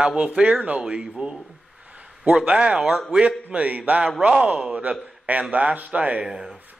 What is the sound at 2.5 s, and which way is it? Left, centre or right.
Speech, right.